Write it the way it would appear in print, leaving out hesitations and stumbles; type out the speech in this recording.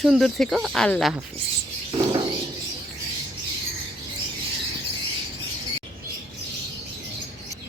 সুন্দর থেকো। আল্লাহ হাফিজ।